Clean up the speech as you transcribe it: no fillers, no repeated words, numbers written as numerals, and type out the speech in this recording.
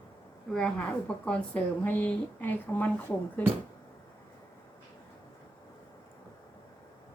แววหาอุปกรณ์เสริมให้เขามั่นคงขึ้น